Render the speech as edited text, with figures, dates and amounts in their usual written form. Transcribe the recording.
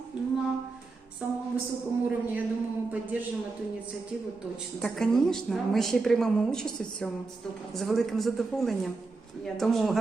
На самом высоком уровне. Я думаю, мы поддержим эту инициативу точно. Так, звісно, ми ще й приймемо участь у цьому 100%. З великим задоволенням. Тому Я дуже